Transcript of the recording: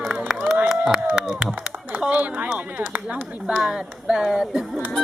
อ่ะเชิญเลยครับ เต้มันบอกมันจะกินเหล้ากินบาทบาท